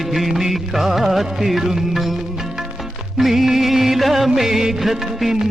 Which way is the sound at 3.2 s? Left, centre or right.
Centre.